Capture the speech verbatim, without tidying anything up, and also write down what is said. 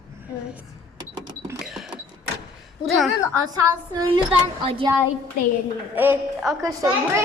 Evet. Buranın asansörünü ben acayip beğeniyorum. Evet arkadaşlar, buraya.